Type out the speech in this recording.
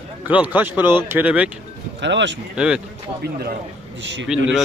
Kral kaç para o kelebek? Karabaş mı? Evet. O 1000 lira abi. Dişi. 1000 lira.